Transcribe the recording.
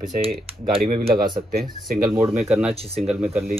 इसे गाड़ी में भी लगा सकते हैं, सिंगल मोड में करना चाहिए सिंगल में कर लीजिए।